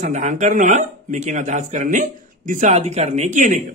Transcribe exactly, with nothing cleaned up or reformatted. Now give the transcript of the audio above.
සඳහන් කරනවා මේකෙන් අදහස් කරන්නේ දිසාධිකරණය කියන එක.